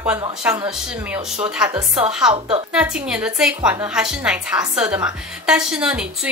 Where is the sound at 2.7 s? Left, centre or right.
Centre.